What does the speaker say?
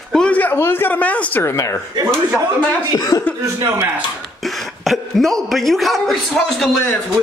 Willie's got a master in there. If there's no TV, there's no master. No, but you got. How are we supposed to live?